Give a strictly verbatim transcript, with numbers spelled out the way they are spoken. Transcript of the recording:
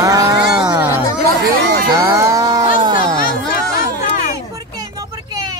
Ah. Ah. ¿Por qué no? Porque.